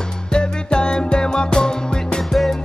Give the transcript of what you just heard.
Every time them a come with the fence.